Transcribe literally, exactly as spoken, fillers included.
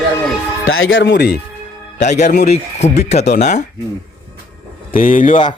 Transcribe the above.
Tiger মুড়ি। Tiger মুড়ি খুব বিখ্যাত না? তো এই হইলো।